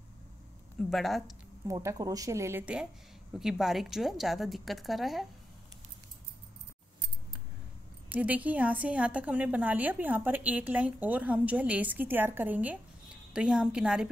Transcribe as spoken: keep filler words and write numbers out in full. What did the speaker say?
बड़ा मोटा क्रोशिया ले लेते हैं क्योंकि बारीक जो है ज़्यादा दिक्कत कर रहा है। ये देखिए यहाँ से यहाँ तक हमने बना लिया। अब यहाँ पर एक लाइन और हम जो है लेस की तैयार करेंगे। तो यहाँ हम किनारे पे।